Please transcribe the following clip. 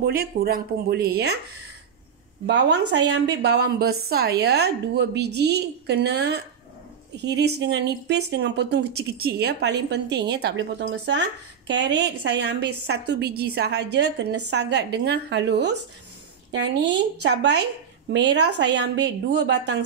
Boleh, kurang pun boleh ya. Bawang saya ambil bawang besar ya, 2 biji, kena hiris dengan nipis dengan potong kecil-kecil ya. Paling penting ya, tak boleh potong besar. Carrot saya ambil 1 biji sahaja, kena sagat dengan halus. Yang ni cabai merah saya ambil 2 batang.